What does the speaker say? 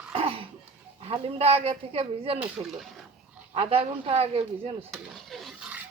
হালিমটা আগে থেকে ভিজানো ছিল, আধা ঘন্টা আগে ভিজানো ছিল।